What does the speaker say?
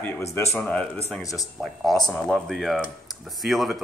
It was this one. This thing is just like awesome. I love the feel of it, the